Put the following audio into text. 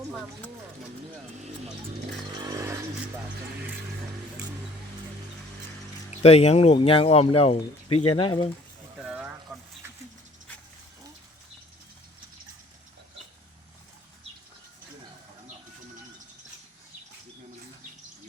แต่หยังลูกย่างอ้อมแล้วพิจารณาเบิ่ง พิจารณาก่อน